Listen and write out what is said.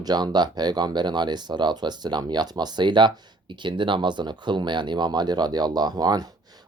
Kucağında Peygamberin aleyhissalatu vesselam yatmasıyla ikindi namazını kılmayan İmam Ali radıyallahu anh,